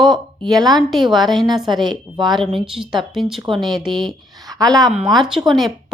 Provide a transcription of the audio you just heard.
ఎలాంటి వారైనా సరే వారి నుంచి తప్పించుకునేది, అలా మార్చుకునే.